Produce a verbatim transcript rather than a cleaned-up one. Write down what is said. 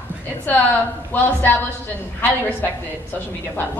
It's a well-established and highly respected social media platform.